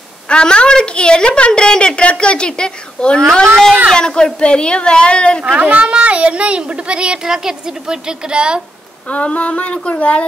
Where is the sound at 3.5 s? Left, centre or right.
Centre.